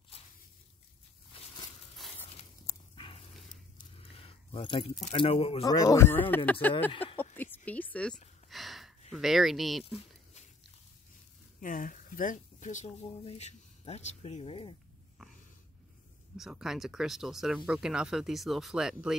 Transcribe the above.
Well, I think I know what was rattling around inside. All these pieces. Very neat. Yeah, that crystal formation, that's pretty rare. There's all kinds of crystals that have broken off of these little flat blades.